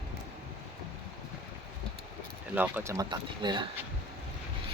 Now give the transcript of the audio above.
เดี๋ยวเราก็จะมาตัดทิ้งเลยนะ